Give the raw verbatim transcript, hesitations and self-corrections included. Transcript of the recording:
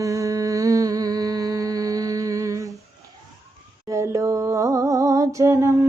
ലോചനം.